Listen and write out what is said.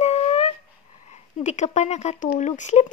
Na. Hindi ka pa nakatulog. Sleep.